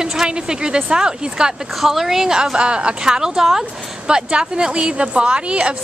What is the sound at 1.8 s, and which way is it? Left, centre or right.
A woman's voice, centre.